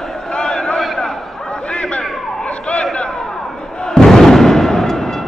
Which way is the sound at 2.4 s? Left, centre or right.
Left.